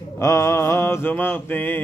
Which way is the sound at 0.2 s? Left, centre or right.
Left.